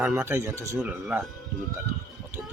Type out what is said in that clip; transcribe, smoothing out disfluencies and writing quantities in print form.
আমার মাথায় যত চুল আল্লাহ তুমি তার অত।